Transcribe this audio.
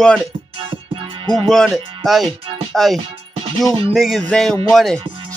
Run it? Who run it? Ay, ay, you niggas ain't running.